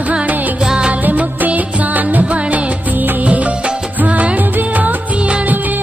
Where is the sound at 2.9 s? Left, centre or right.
Right.